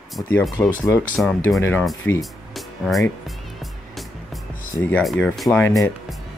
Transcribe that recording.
With the up close look, so I'm doing it on feet. All right, so you got your Flyknit.